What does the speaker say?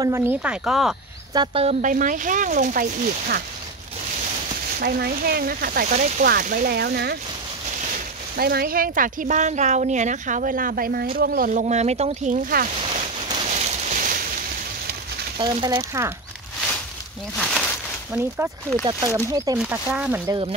วันนี้ต่ายก็จะเติมใบไม้แห้งลงไปอีกค่ะ ใบไม้แห้งนะคะต่ายก็ได้กวาดไว้แล้วนะ ใบไม้แห้งจากที่บ้านเราเนี่ยนะคะ เวลาใบไม้ร่วงหล่นลงมาไม่ต้องทิ้งค่ะ เติมไปเลยค่ะ นี่ค่ะ วันนี้ก็คือจะเติมให้เต็มตะกร้าเหมือนเดิม